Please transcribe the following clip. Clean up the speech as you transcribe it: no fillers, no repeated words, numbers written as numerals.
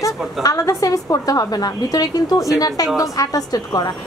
আলাদা সেমিস পড়তে হবে না, ভিতরে কিন্তু ইনারটা একদম অ্যাটাস্টেড করা।